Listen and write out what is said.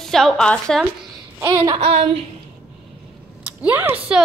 So awesome. And yeah, so.